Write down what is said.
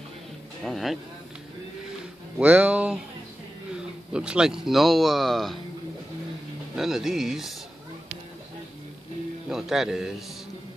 All right. Well, looks like no, none of these. You know what that is?